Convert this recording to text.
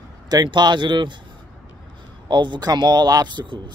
Think positive. Overcome all obstacles.